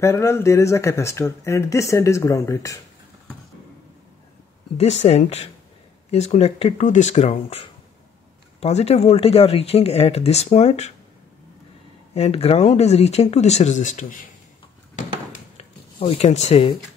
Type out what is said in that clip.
Parallel there is a capacitor and this end is grounded. This end is connected to this ground. Positive voltage are reaching at this point and ground is reaching to this resistor. Now we can say